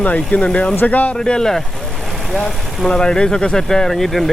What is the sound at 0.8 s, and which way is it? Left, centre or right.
Speech, left.